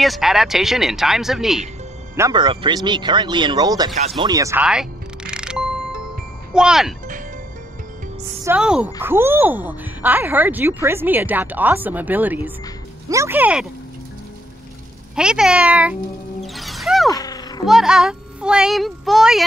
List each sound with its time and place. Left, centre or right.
0.0 s a child's voice: centre
2.1 s a child's voice: centre
8.5 s a child's voice: centre
15.1 s a child's voice: centre
16.5 s music: centre
17.1 s music: centre
17.6 s a child's voice: centre